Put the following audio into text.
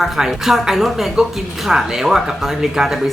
ใครฆ่าไอรอนแมนก็กินขาดแล้วอะกัปตันอเมริกาจะไป